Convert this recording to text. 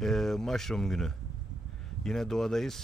Mushroom günü. Yine doğadayız.